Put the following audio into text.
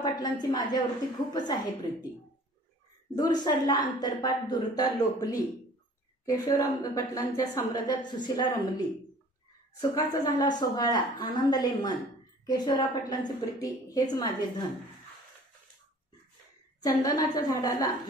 पाटलांची माझ्यावरती खूपच आहे प्रीती. दूर सरला अंतरपाट, दूरता लोपली. केशवराव पाटलांच्या साम्राज्यात सुशीला रमली. सुखाचा झाला सोहळा, आनंदले मन. केशवराव पाटलांची प्रीती हेच माझे धन. चंदनाच्या झाडाला.